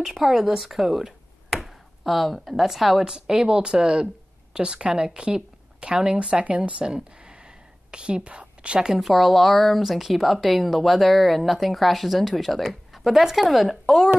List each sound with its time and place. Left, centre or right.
0.0 s a woman's voice: centre
3.1 s a woman's voice: centre
6.4 s speech: right
6.9 s a sound: right
9.0 s speech: centre